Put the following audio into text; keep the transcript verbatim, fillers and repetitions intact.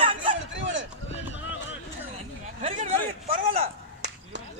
Very good, very good, பரவாயில்ல.